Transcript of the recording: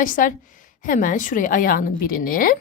Arkadaşlar hemen şuraya ayağının birini.